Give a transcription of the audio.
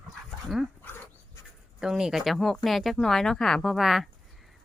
ตรงนี้ก็จะหกแน่จักหน้อยเนาะค่ะ เพราะว่า